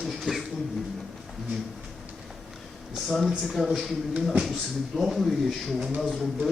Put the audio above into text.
Щось подібне? Ні. І саме цікаве, що людина усвідомлює, що вона зробила.